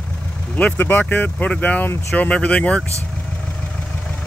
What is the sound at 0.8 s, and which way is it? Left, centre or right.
Speech, left.